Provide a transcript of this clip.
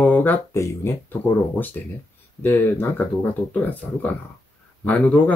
画っていうね、ところを押してね。で、なんか動画撮っとるやつあるかな。前の動画。